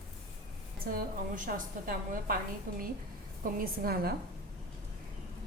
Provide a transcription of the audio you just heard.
अंश असतो, त्यामुळे पाणी तुम्ही कमीच घाला.